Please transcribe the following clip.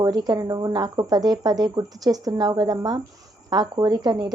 కోరికను నువ్వు నాకు పదే పదే గుర్తు చేస్తున్నావు కదమ్మా. ఆ కోరిక.